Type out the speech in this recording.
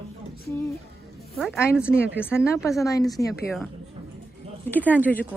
Bak, aynısını yapıyor. Sen ne yaparsan aynısını yapıyor. İki tane çocuk var.